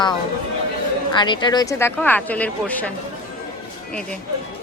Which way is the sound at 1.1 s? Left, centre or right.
Centre.